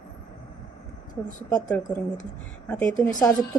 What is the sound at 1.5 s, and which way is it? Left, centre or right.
Speech, centre.